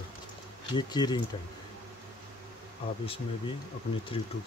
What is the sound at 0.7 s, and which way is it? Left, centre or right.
Speech, centre.